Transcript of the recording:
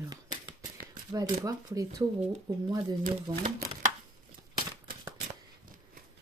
On va aller voir pour les taureaux au mois de novembre.